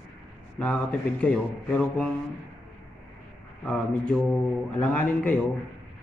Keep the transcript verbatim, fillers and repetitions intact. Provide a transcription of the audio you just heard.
Nakakatipid kayo. Pero kung uh, medyo alanganin kayo,